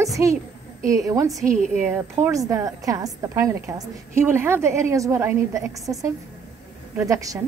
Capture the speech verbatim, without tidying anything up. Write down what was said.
Once he uh, once he uh, pours the cast, the primary cast, he will have the areas where I need the excessive reduction.